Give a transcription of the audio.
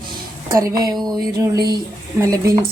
ಕರಿಬೇವು, ಈರುಳ್ಳಿ, ಆಮೇಲೆ ಬೀನ್ಸ್.